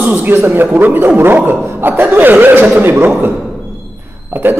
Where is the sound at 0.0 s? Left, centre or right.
Right.